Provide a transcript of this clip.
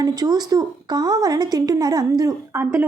చూస్తూ కావాలని తింటున్నారు అందరూ. అంతలో.